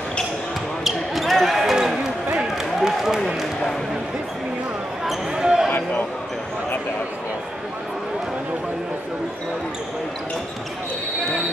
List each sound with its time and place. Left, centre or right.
0.8 s basketball bounce: centre
2.3 s a sound: centre
5.0 s basketball bounce: centre
5.7 s basketball bounce: left